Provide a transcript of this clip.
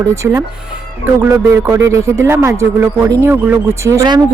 পরেছিলাম, তো ওগুলো বের করে রেখে দিলাম, আর যেগুলো পরিনি ওগুলো গুছিয়ে আমি।